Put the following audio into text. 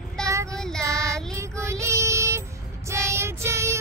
Bakula Likuli Jaya Jaya.